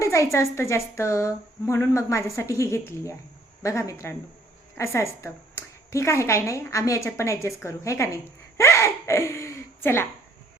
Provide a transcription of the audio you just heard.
जायचं असतं जास्त, म्हणून मग माझ्यासाठी ही घेतलेली आहे. बघा मित्रांनो, असं असतं. ठीक आहे, काही नाही, आम्ही याच्यात पण ॲडजस्ट करू, हे का नाही? चला.